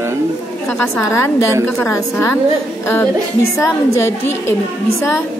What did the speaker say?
Kekasaran dan kekerasan bisa.